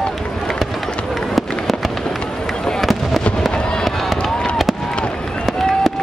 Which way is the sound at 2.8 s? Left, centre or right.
Centre.